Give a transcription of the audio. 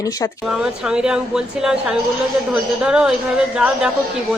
আমার স্বামীরে আমি বলছিলাম, স্বামী বললো যে ধৈর্য ধরো, ওইভাবে যাও, দেখো কি বল।